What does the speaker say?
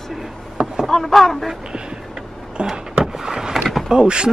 On the bottom, baby. Oh, snap.